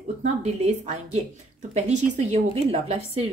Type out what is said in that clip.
उतना डिलेज आएंगे। तो पहली चीज़ तो ये हो गई लव लाइफ से।